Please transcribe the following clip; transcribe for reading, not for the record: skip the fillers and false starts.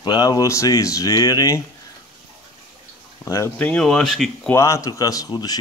Para vocês verem. Eu tenho, acho que 4 cascudos.